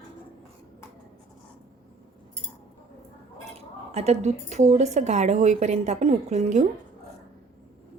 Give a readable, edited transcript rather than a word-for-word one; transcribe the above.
आता दूध थोडंसं गाढ होईपर्यंत आपण उकळून घेऊ.